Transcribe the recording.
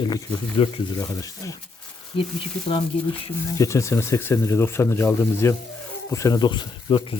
50 kilosu 400 lira arkadaşlar. 72 gram gelir şunlar. Geçen sene 80 lira 90 lira aldığımız yem bu sene 90, 400.